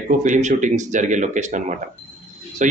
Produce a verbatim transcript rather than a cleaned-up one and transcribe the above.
ఎక్కువ film shootings జరిగే location అనమాట. సో.